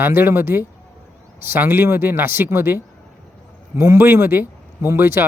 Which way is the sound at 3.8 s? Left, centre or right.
Right.